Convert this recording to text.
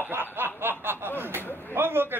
I'm looking.